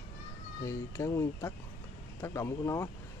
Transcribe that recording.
Thì cái nguyên tắc tác động của nó.